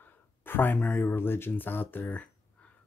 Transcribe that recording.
primary religions out there.